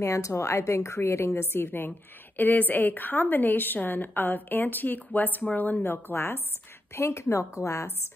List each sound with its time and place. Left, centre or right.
0.0 s a woman's voice: left
7.0 s a woman's voice: left